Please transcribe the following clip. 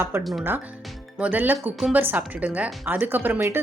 சாப்பிடணுன்னா முதல்ல குக்கும்பர் சாப்பிட்டுடுங்க. அதுக்கப்புறமேட்டு.